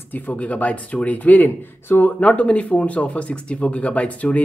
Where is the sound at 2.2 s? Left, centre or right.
Left.